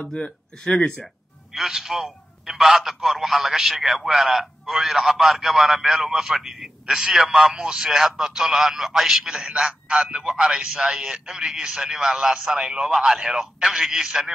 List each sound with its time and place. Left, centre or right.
0.0 s speech: left
1.5 s a man's voice: centre